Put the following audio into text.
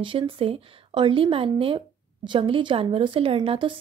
से early man ने जंगली जानवरों से लड़ना तो।